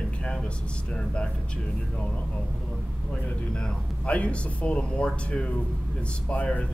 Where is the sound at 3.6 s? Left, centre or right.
Centre.